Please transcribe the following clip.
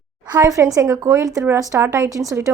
Hi friends, எங்கள் கோயில் திருவிழா ஸ்டார்ட் ஆயிடுச்சுன்னு சொல்லிட்டு.